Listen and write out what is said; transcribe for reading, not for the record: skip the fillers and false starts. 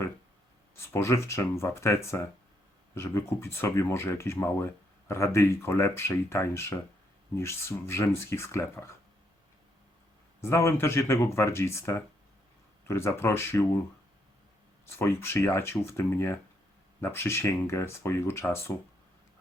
W spożywczym, w aptece, żeby kupić sobie może jakieś małe radyjko lepsze i tańsze niż w rzymskich sklepach. Znałem też jednego gwardzistę, który zaprosił swoich przyjaciół, w tym mnie, na przysięgę swojego czasu.